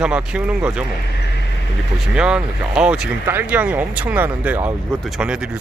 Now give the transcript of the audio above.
삼아 키우는 거죠 뭐. 여기 보시면 이렇게 지금 딸기향이 엄청 나는데 이것도 전해드릴.